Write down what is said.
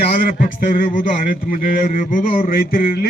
ಯಾವ್ದಾರ ಪಕ್ಷದವ್ರು ಇರ್ಬೋದು, ಆಡಳಿತ ಮಂಡಳಿಯವ್ರು ಇರ್ಬೋದು, ಅವ್ರು ರೈತರಿರಲಿ.